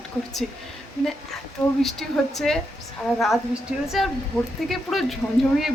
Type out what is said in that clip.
করছি। মানে এত বৃষ্টি হচ্ছে, সারা রাত বৃষ্টি হয়েছে আর ভোর থেকে পুরো ঝমঝমিয়ে।